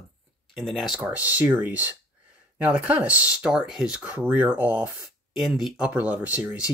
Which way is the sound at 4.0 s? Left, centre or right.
Right.